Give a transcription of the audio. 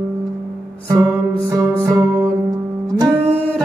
سول سول سول مي.